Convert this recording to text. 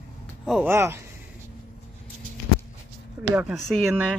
Oh wow. Hope y'all can see in there.